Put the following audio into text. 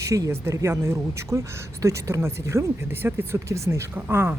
Ще є з дерев'яною ручкою, 114 гривень, 50% знижка. А,